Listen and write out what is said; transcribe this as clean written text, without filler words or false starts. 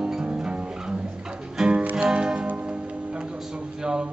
Haven't got a song for the Isle of